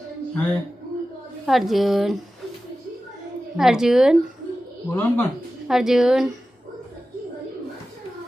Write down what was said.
હા. અર્જુન, અર્જુન. બોલો ને પણ. અર્જુન.